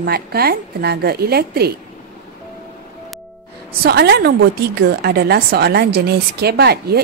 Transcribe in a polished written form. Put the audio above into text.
Jimatkan tenaga elektrik. Soalan nombor 3 adalah soalan jenis KBAT ya.